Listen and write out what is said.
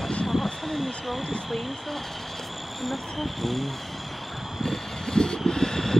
Shorts on him as well, the sleeves up. And.